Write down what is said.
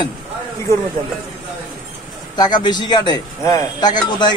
কি করবো তাহলে? টাকা বেশি কাটে? হ্যাঁ। টাকা কোথায়?